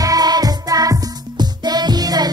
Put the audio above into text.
Stars.